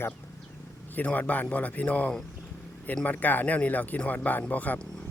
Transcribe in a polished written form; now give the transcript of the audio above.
ครับ คิดฮอดบ้านบ่ล่ะพี่น้อง เห็นมัดกาแนวนี้แล้วคิดฮอดบ้านบ่ครับ